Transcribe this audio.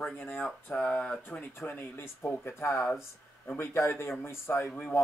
Bringing out 2020 Les Paul guitars, and we go there and we say we want.